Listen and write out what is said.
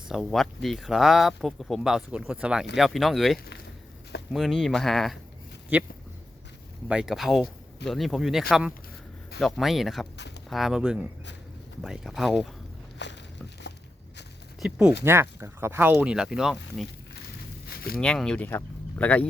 สวัสดีครับ พบกับผมบ่าวสกลคนสว่างอีกแล้วพี่น้องเอ๋ย มื้อนี้มาหาเก็บ ใบกะเพราตอนนี้ผมอยู่ในคำ ดอกไม้นะครับ พามาเบิ่ง ใบกะเพรา ที่ปลูกยากกับกะเพรานี่แหละพี่น้องนี่ เป็นแง่งอยู่นี่ครับ แล้วก็อี